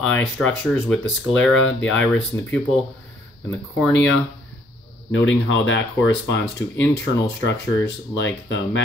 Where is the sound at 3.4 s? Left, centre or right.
Centre.